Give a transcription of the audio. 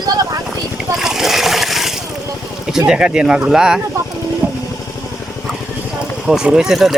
একটু দেখা দিন মাছগুলা, প্রচুর হয়েছে তো।